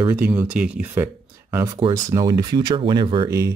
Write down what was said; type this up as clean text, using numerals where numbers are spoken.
Everything will take effect. And of course, now in the future, whenever a